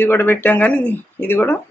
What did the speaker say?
ఇది కూడా పెట్టాం కానీ ఇది కూడా.